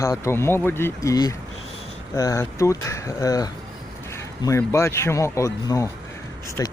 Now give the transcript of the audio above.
Багато молоді, і тут ми бачимо одну з таких.